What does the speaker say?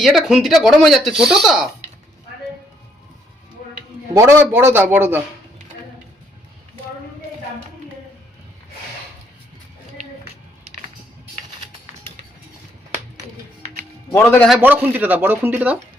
ইয়েটা খুন্তিটা গরম হয়ে যাচ্ছে, ছোট তো। বড় বড় দা, বড় দা। বড় দেখে, হ্যাঁ, বড় খুন্তিটা দাও, বড় খুন্তিটা দাও।